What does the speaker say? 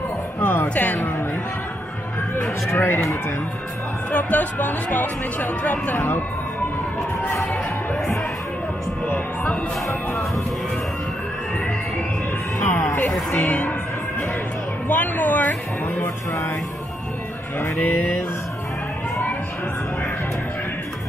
Oh, 10 only. Straight in the 10. Drop those bonus balls, Mitchell. Drop them. I hope. Oh, 15. One more. One more try. There it is.